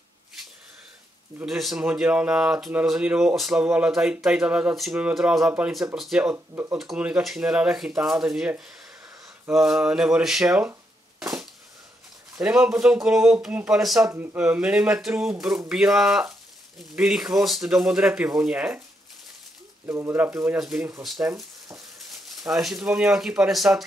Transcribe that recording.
Protože jsem ho dělal na tu narozeninovou oslavu, ale tady tato 3 mm zápalnice prostě od komunikačky nerada chytá, takže neodešel. Tady mám potom kulovou pumu 50 mm, bílý chvost do modré pivoně. Nebo modrá pivoňa s bílým chvostem. A ještě tu mám nějaký 50.